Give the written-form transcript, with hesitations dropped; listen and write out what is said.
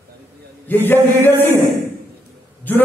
ये young leaders ही हैं।